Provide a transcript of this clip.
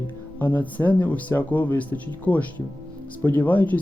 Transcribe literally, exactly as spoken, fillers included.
а на це не у всякого вистачить коштів. Сподіваючись.